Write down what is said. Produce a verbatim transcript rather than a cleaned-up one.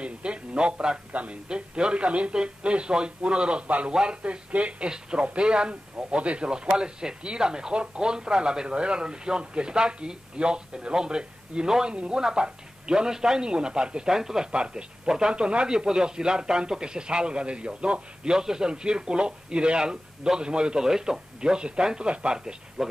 No prácticamente, teóricamente es hoy uno de los baluartes que estropean o, o desde los cuales se tira mejor contra la verdadera religión que está aquí, Dios en el hombre, y no en ninguna parte. Dios no está en ninguna parte, está en todas partes. Por tanto, nadie puede oscilar tanto que se salga de Dios, ¿no? Dios es el círculo ideal donde se mueve todo esto. Dios está en todas partes. Lo que